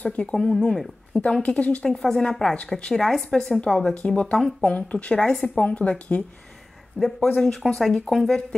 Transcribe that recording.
Aqui como um número. Então, o que que a gente tem que fazer na prática? Tirar esse percentual daqui, botar um ponto, tirar esse ponto daqui. Depois a gente consegue converter.